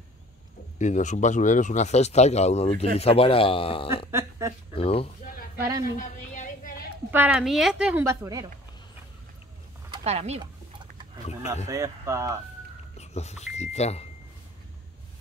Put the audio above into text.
Y no es un basurero, es una cesta y cada uno lo utiliza para... ¿No? Para mí esto es un basurero. Para mí va. Es una cesta. Es una cestita.